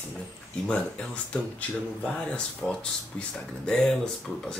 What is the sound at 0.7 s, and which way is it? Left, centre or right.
Speech, centre.